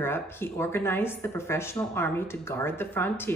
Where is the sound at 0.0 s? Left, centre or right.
Centre.